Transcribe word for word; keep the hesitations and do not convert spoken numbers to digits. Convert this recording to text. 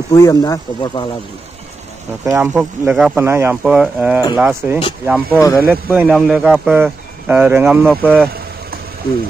Puyam na khobor pala bu. Ke yampo lega pa na yampo last yampo relek pe inam lega pe rengam no pe.